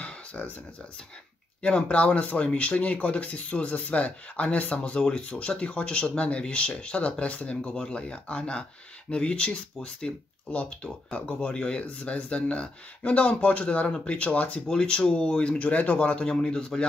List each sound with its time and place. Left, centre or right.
0.0 s a sound: left
1.6 s speech: left
10.5 s speech: left
11.5 s speech: left
14.7 s speech: left
15.5 s speech: left; by 16.8 s centre